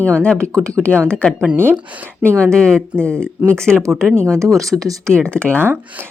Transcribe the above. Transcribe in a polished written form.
நீங்கள் வந்து அப்படி குட்டி குட்டியாக வந்து கட் பண்ணி நீங்கள் வந்து மிக்சியில் போட்டு நீங்கள் வந்து ஒரு சுற்றி சுற்றி எடுத்துக்கலாம்.